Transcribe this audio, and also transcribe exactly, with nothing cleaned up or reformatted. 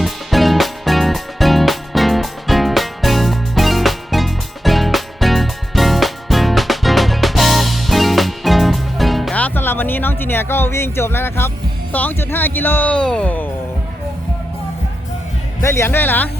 ครับสำหรับวันนี้น้องจีเนียร์ก็วิ่งจบแล้วนะครับ สองจุดห้า กิโล ได้เหรียญด้วยเหรอ?